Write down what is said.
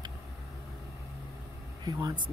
He wants